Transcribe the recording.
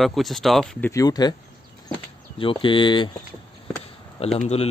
कुछ staff depute है जो कि अल्हम्दुलिल्लाह।